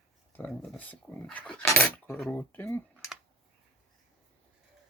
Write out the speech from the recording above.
Так, зараз, секундочку, открутимо.